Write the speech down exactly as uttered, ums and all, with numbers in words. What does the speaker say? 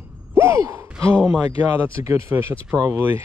Woo! Oh my God, that's a good fish. That's probably